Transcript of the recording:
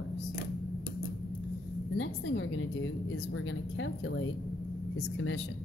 The next thing we're going to do is we're going to calculate his commission.